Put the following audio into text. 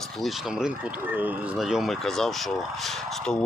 Столичному ринку знайомий казав, що 100.